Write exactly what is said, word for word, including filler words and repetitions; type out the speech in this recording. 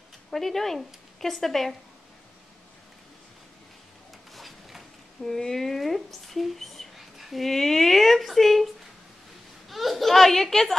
What are you doing? Kiss the bear. Oopsies. Oopsies. Oh, you kiss.